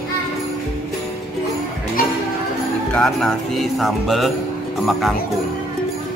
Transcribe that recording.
Ini ikan, nasi, sambal, sama kangkung.